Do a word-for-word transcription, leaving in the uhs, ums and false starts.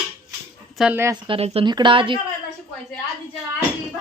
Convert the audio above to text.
चाललंय असं करायचं. आणि इकडं आजी करायला शिकवायचंय आधीच्या आधी.